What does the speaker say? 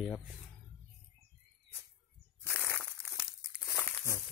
ครับ